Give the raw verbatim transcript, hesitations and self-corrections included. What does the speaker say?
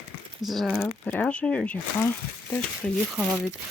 З пряжею, яка теж приїхала від.